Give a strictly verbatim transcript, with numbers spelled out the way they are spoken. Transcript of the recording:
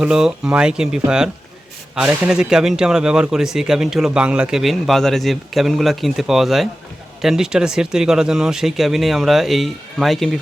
হলো mic amplifier. আর এখানে যে ক্যাবিনটি আমরা ব্যবহার করেছি, ক্যাবিনটি হলো বাংলা ক্যাবিন। বাজারে যে ক্যাবিনগুলো কিনতে পাওয়া যায় ট্রানজিস্টারের সেট তৈরি করার জন্য, সেই ক্যাবিনে আমরা এই মাইক এমপ্লিফায়ার।